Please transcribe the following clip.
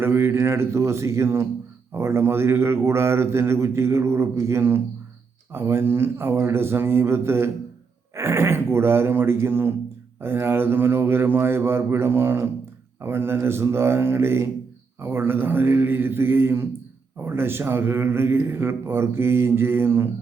വീടിനടുത്ത് വസിക്കുന്നു. അവളുടെ മതിലുകൾ കൂടാരത്തിന്റെ കുറ്റികൾ ഉറപ്പിക്കുന്നു. അവൻ അവളുടെ സമീപത്ത് കൂടാരമടിക്കുന്നു. അതിനാൽ അത് മനോഹരമായ പാർപ്പിടമാണ്. അവൻ തന്റെ സന്താനങ്ങളെ അവളുടെ തണലിൽ ഇരുത്തുകയും അവളുടെ ശാഖകളുടെ കീഴിൽ പാർക്കുകയും ചെയ്യുന്നു.